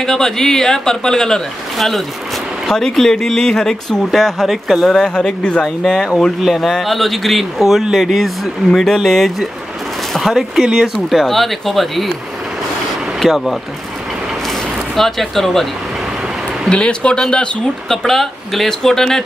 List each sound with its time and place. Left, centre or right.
0.0 s speech: centre
10.3 s speech: centre
11.1 s speech: centre
13.2 s speech: centre
15.0 s speech: centre
16.6 s speech: centre
18.0 s speech: centre